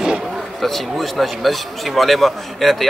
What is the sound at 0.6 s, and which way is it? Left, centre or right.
A man's voice, centre.